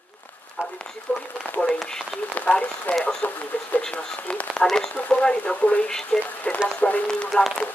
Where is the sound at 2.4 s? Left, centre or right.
Left.